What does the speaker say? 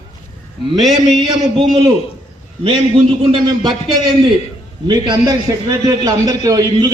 మేము ఇయ్యము భూములు, మేము గుంజుకుంటే మేము బతికేదేంది? మీకు అందరికి సెక్రటరియట్లు అందరికి ఇల్లు.